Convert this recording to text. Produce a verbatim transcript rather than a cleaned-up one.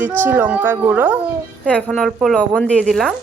দিচ্ছি লঙ্কা গুঁড়ো। তো এখন অল্প লবণ দিয়ে দিলাম।